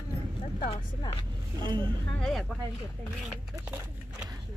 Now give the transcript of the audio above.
Nó to xí nào. Hai ấy là có hai chuột tên.